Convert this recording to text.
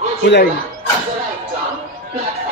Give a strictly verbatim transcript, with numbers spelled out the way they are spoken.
हो जाएगी।